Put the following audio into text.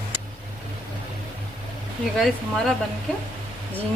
ये गाइस हमारा बनके झींगा।